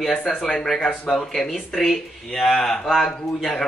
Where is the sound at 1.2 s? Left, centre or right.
Centre.